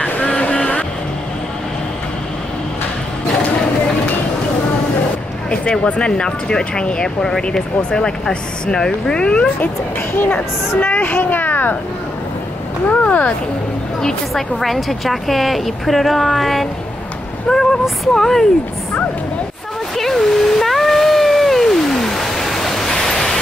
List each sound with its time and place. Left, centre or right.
0.0 s vehicle: left
5.5 s speech: left
10.1 s speech: left
12.8 s speech: left
14.3 s a woman's voice: centre
17.5 s speech: centre
20.0 s a sound: centre